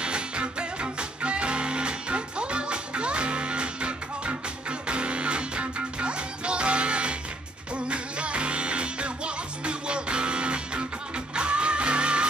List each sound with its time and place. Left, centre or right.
0.0 s music: right